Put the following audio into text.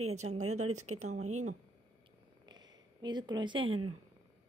リアちゃんがよだれつけたんはいいの？水黒いせえへんの？